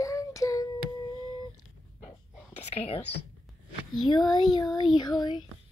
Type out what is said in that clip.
Dun, dun. This guy goes, yo, yo, yo.